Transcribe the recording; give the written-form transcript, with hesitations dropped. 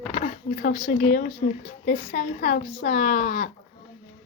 Bu tavşanı görüyor musun? Kitlesem tavşan.